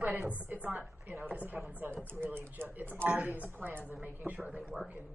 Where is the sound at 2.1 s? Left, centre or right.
Right.